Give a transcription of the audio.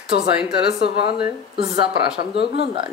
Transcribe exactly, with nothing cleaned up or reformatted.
Kto zainteresowany? Zapraszam do oglądania.